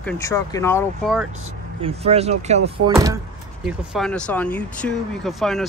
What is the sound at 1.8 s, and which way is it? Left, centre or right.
Speech, centre.